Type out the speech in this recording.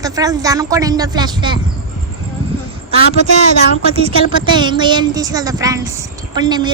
Friends, దానికి కూడా Indo flash. కాకపోతే దానికి కూడా తీసుకెళ్ళిపోతే ఇంకా ఏం తీసుకెళ్తా ఫ్రెండ్స్, చెప్పండి మీరు.